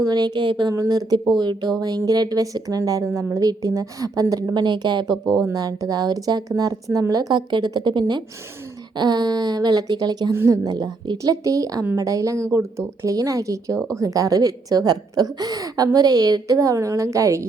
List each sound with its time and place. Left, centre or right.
0.0 s speech: right
0.7 s a woman's voice: right
1.3 s a woman's voice: right
4.5 s a woman's voice: right
5.1 s speech: centre
5.5 s a woman's voice: right
11.2 s a woman's voice: right